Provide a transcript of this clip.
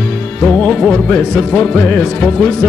Două vorbe să-ți vorbesc, focul să